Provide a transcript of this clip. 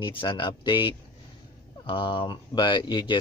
Needs an update. But you just